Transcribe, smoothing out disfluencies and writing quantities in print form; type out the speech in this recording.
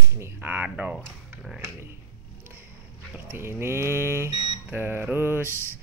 Ini aduh. Nah, ini seperti ini. Terus.